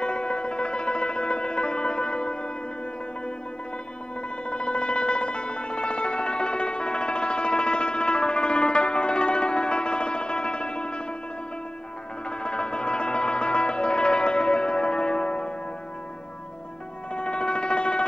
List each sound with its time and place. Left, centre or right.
0.0 s music: left
4.5 s music: left
12.3 s music: left
17.1 s a sound: left